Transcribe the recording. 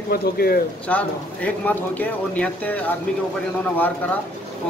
मत होके चार एक मत होके और निहत्थे आदमी के ऊपर इन्होंने वार करा।